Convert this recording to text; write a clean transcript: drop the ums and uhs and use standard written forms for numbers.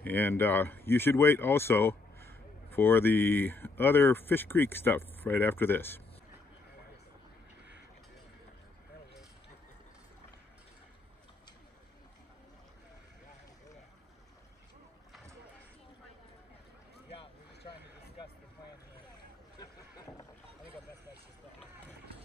And you should wait also for the other Fish Creek stuff right after this.